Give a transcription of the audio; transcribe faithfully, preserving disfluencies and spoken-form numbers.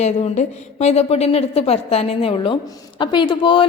ആയതുകൊണ്ട് മൈദപ്പൊടിന്റെ അടുത്ത് പരത്താനേ ഉള്ളൂ. അപ്പോൾ ഇതുപോലെ.